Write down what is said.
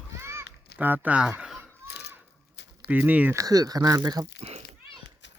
ตาตา ปีนี้คือขนาดเลยครับ